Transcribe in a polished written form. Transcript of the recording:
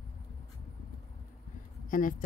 And if